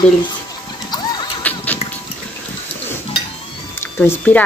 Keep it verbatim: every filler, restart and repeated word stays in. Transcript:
Delícia. Tô inspirada.